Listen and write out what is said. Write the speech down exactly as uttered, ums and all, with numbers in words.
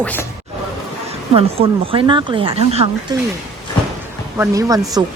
เหมือนคนบ่ค่อยนักเลยอะทั้งทั้งๆที่ วันนี้วันศุกร์